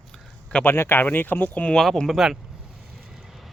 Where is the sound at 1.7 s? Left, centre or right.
Centre.